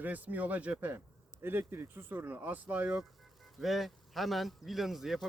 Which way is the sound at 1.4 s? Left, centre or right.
Right.